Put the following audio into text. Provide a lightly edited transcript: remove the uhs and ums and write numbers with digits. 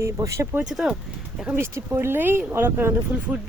বর্ষা পড়েছে তো এখন বৃষ্টি পড়লেই অলকানন্দা ফুল ফুটবে।